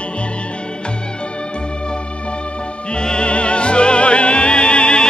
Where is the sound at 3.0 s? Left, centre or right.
Left.